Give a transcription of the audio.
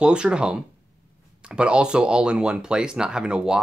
Closer to home, but also all in one place, not having to walk.